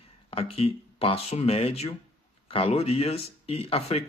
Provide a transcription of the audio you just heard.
Aqui, passo médio, calorias e a frequência.